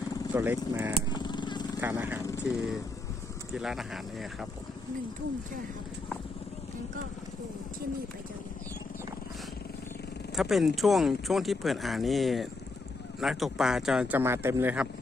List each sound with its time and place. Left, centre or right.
0.3 s speech: centre
1.1 s vehicle: centre
1.8 s speech: centre
10.3 s speech: centre